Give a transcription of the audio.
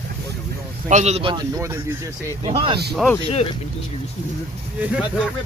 I was with a bunch of northern dudes there saying, oh shit. Ripping heaters.